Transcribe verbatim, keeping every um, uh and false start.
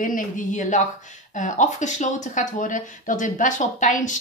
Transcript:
Die hier lag uh, afgesloten gaat worden. Dat dit best wel pijn.